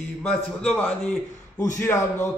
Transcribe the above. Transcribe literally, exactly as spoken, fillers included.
Massimo domani usciranno.